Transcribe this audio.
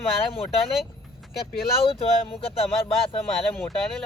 મારા મોટા નહીં કે પેલા આવું થાય, હું કે તમારા બા થાય, મારે મોટા નહીં.